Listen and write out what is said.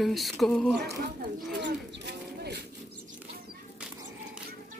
Let's go.